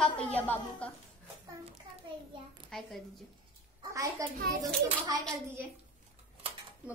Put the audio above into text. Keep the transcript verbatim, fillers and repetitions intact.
भैया बाबू का पंखा भैया। हाय कर दीजिए, हाय कर दीजिए दोस्तों को, हाय कर दीजिए।